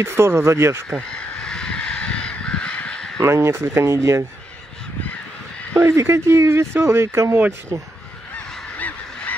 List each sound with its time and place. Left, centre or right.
0.0 s speech: right
1.4 s crow: centre
3.2 s speech: right
5.8 s speech: right
8.7 s goose: left